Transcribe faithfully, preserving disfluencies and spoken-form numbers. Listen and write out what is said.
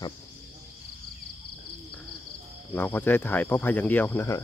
ครับ เราก็จะได้ถ่ายพ่อพายอย่างเดียวนะฮะ